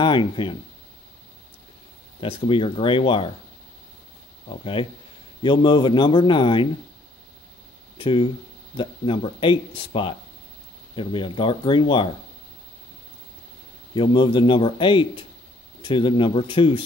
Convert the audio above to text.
9 pin. That's going to be your gray wire. Okay. You'll move a number 9 to the number 8 spot. It'll be a dark green wire. You'll move the number 8 to the number 2.